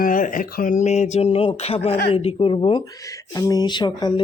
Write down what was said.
আর এখন মেয়ের জন্য খাবার রেডি করব। আমি সকালে।